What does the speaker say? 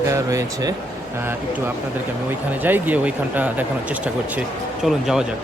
রয়েছে, একটু আপনাদেরকে আমি ওইখানে যাই, গিয়ে ওইখানটা দেখানোর চেষ্টা করছি। চলুন যাওয়া যাক।